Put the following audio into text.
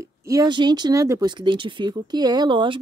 E a gente, né, depois que identifica o que é, lógico,